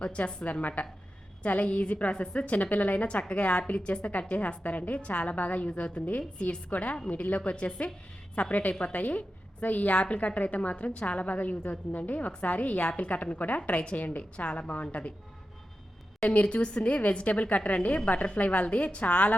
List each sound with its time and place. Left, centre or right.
0.0 s a woman's voice: left
0.4 s a woman's voice: left
16.3 s a woman's voice: left